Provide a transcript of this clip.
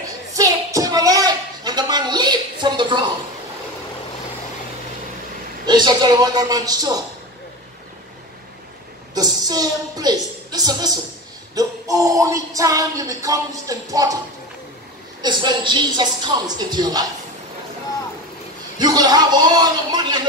Faith came alive, and the man leaped from the ground. They said, tell you what, that man stood. The same place. Listen, listen. The only time you become important is when Jesus comes into your life. You could have all the money in the